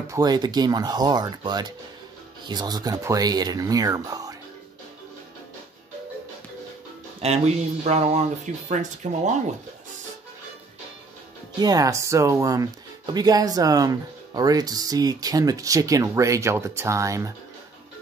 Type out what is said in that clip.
Play the game on hard, but he's also gonna play it in mirror mode. And we even brought along a few friends to come along with us. Yeah, so, hope you guys are ready to see Ken McChicken rage all the time.